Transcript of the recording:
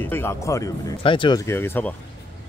여기가 아쿠아리움이래. 사진 찍어줄게. 여기 서봐.